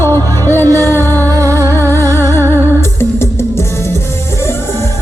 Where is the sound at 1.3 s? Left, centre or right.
Right.